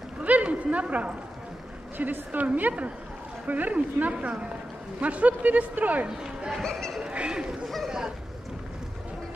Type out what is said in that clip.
Поверните направо. Через 100 метров поверните направо. Маршрут перестроен.